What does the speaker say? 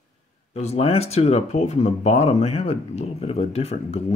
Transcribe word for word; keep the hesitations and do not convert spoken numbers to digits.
Those last two that I pulled from the bottom, they have a little bit of a different gleam.